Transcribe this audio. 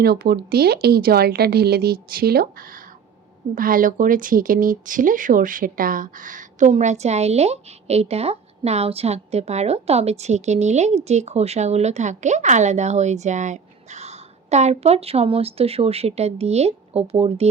ওপর দিয়ে এই জলটা ঢেলে দিচ্ছিল, ভালো করে ছেঁকে নিচ্ছিল সর্ষেটা। তোমরা চাইলে এটা নাও ছাঁকতে পারো, তবে ছেঁকে নিলে যে খোসাগুলো থাকে আলাদা হয়ে যায়। তারপর সমস্ত সর্ষেটা দিয়ে ওপর দিয়ে।